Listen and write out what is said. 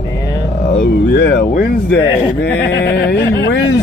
Man. Oh yeah, Wednesday, man. It's Wednesday.